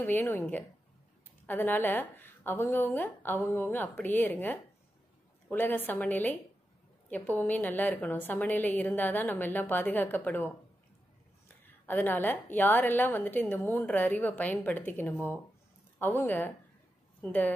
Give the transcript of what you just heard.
வேணும் இங்கே. அதனால் அவங்கவுங்க அவங்கவுங்க அப்படியே இருங்க. உலக சமநிலை எப்போவுமே நல்லா இருக்கணும். சமநிலை இருந்தால் தான் நம்ம எல்லாம் பாதுகாக்கப்படுவோம். அதனால் யாரெல்லாம் வந்துட்டு இந்த மூன்று அறிவை பயன்படுத்திக்கணுமோ அவங்க இந்த.